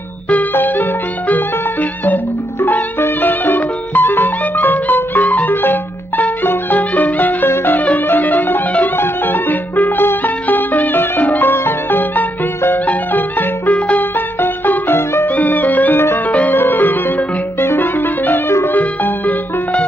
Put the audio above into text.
(no speech)